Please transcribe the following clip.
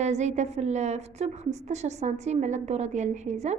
زايدة في الثوب 15 سنتيم على الدورة ديال الحزام.